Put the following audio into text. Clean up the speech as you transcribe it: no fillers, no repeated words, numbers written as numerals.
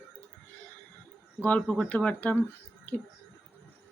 গল্প করতে পারতাম। কি।